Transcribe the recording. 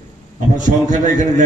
আমার সংখ্যাটা এখানে।